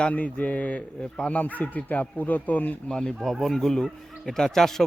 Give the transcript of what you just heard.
জানি যে পানাম সিটিটা পুরাতন মানে ভবনগুলো, এটা 400।